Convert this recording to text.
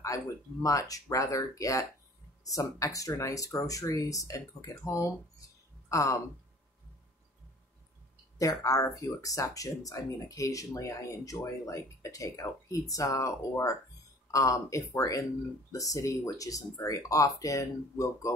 I would much rather get some extra nice groceries and cook at home. There are a few exceptions. I mean, occasionally I enjoy like a takeout pizza, or if we're in the city, which isn't very often, we'll go